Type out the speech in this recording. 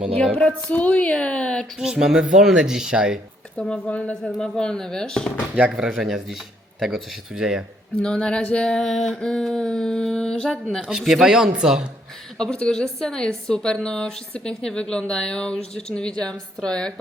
Monolog. Ja pracuję, człowiek. Przecież mamy wolne dzisiaj. Kto ma wolne, ten ma wolne, wiesz? Jak wrażenia z dziś tego, co się tu dzieje? No na razie żadne. Śpiewająco! Oprócz tego, że scena jest super, no wszyscy pięknie wyglądają, już dziewczyny widziałam w strojach.